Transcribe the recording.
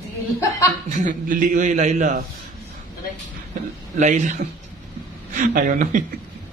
Dili oy, Laila. Laila. Ayaw na.